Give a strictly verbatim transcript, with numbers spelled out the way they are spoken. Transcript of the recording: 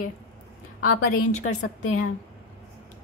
आप अरेंज कर सकते हैं।